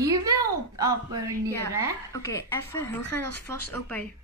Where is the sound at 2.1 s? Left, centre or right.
Centre.